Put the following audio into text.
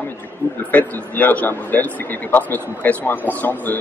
Mais du coup, le fait de se dire j'ai un modèle, c'est quelque part se mettre une pression inconsciente de